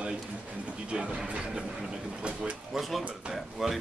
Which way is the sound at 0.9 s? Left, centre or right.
Right.